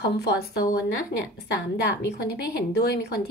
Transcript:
Comfort zone นะเนี่ยสามดาบมีคนที่ไม่เห็นด้วยมีคนที่